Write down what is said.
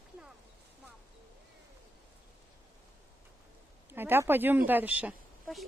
Айда пойдем дальше. Пошли.